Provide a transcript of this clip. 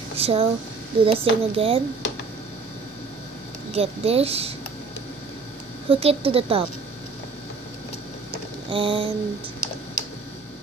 So do the thing again. Get this, hook it to the top, and